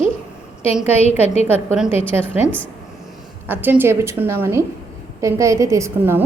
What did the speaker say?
టెంకాయ, కడ్డీ, కర్పూరం తెచ్చారు ఫ్రెండ్స్. అర్చన చేయించుకుందామని టెంకాయ అయితే తీసుకున్నాము.